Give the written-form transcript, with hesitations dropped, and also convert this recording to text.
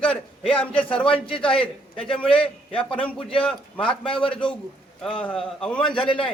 हे आमचे सर्वांचेच आहेत. त्याच्यामुळे या परमपूज्य महात्म्यावर जो अवमान झालेला आहे.